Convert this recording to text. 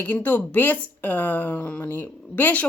কিন্তু বেশ মানে বেশ।